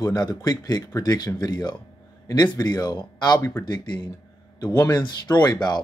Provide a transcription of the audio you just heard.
To another quick pick prediction video. In this video, I'll be predicting the women's strawweight bout.